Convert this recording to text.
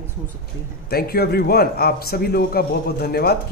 हो सकते हैं। Thank you everyone, आप सभी लोगों का बहुत बहुत धन्यवाद।